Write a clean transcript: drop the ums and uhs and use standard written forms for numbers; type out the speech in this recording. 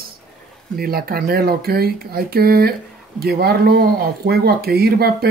Ni la canela, ¿ok? Hay que llevarlo a fuego a que hirva.